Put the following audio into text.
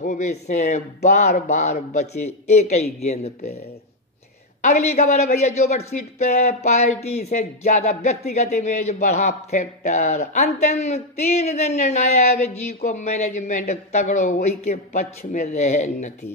होवे से बार बार बचे एक ही गेंद पे। अगली खबर है भैया, जोबट सीट पे पार्टी से ज्यादा व्यक्तिगत इमेज बढ़ा फैक्टर। अंतिम 3 दिन निर्णायक जी को मैनेजमेंट तगड़ो वही के पक्ष में रहे नथी।